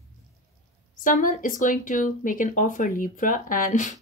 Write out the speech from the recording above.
Someone is going to make an offer, Libra, and